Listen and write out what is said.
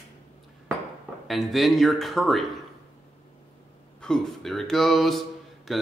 And then your curry. Poof, there it goes.